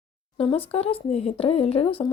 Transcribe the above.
ನಮಸ್ಕಾರ ಸ್ನೇಹಿತರೆ, ಎಲ್ರಿಗೂ.